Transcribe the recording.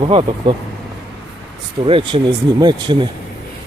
Багато хто з Туреччини, з Німеччини.